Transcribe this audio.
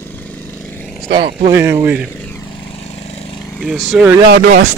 Stop playing with him. Yes, sir. Y'all know I